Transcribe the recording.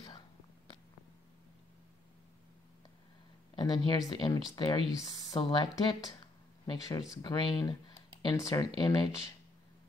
And then here's the image there. You select it, make sure it's green, insert image.